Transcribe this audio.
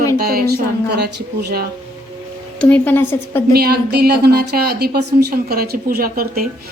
करताय करून सांगा. शंकराची पूजा? तुम्ही पण अशाच पद्धतीने मी अगदी करता का? लग्नाच्या आधीपासून शंकराची पूजा करते.